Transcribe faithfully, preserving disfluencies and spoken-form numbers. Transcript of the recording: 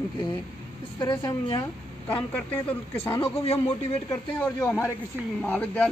हैं। इस तरह से हम यहाँ काम करते हैं, तो किसानों को भी हम मोटिवेट करते हैं और जो हमारे कृषि महाविद्यालय।